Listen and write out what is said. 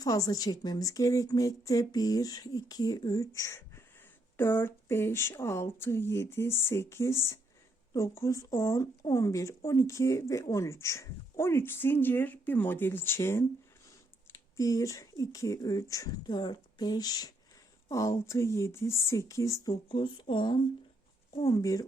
Fazla çekmemiz gerekmekte. 1, 2, 3, 4, 5, 6, 7, 8, 9, 10, 11, 12 ve 13. 13 zincir bir model için. 1, 2, 3, 4, 5, 6, 7, 8, 9, 10, 11,